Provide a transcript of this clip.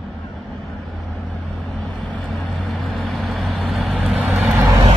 (no speech)